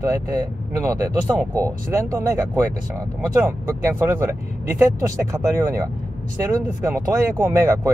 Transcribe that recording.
ただいているので、どうしてもこう自然と目が肥えてしまうと。もちろん物件それぞれリセットして語るようにはしてるんですけども、とはいえこう目が肥え